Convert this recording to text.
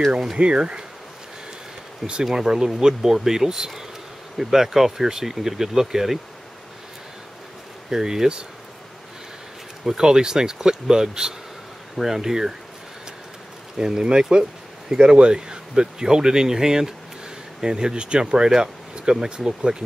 Here on here, you can see one of our little woodborer beetles. Let me back off here so you can get a good look at him. Here he is. We call these things click bugs around here. And they make, well, he got away. But you hold it in your hand and he'll just jump right out. It's got makes a little clicking.